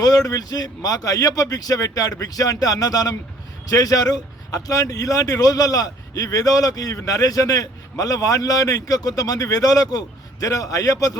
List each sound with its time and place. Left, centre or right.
0.0 s speech: left